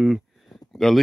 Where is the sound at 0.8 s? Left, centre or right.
Centre.